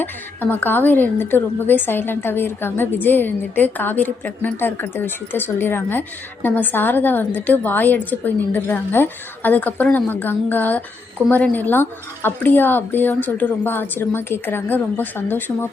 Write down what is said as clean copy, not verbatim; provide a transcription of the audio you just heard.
நம்ம காவேரி இருந்துட்டு ரொம்பவே சைலண்ட்டாகவே இருக்காங்க. விஜய் இருந்துட்டு காவேரி ப்ரெக்னெண்ட்டாக இருக்கிறத விஷயத்த சொல்லிடுறாங்க. நம்ம சாரதா வந்துட்டு வாயடிச்சு போய் நின்றுடுறாங்க. அதுக்கப்புறம் நம்ம கங்கா, குமரன் எல்லாம் அப்படியா அப்படியான்னு சொல்லிட்டு ரொம்ப ஆச்சரியமாக கேட்குறாங்க. ரொம்ப சந்தோஷமாக.